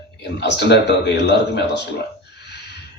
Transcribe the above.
என் assistant director இருக்க எல்லாருக்குமே அதான் சொல்லுவேன்.